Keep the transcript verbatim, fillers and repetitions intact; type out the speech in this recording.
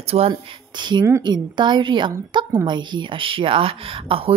Chuan thing in tai ri ang tak mai hi a hria a, a hawi.